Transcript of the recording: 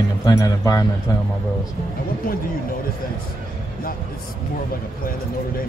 And playing that environment, playing with my bros. At what point do you notice that it's more of like a plan that Notre Dame